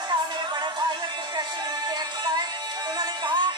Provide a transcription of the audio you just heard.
मेरे बड़े भाई और प्रोफेशनल ग्रुप के एक्स उन्होंने कहा।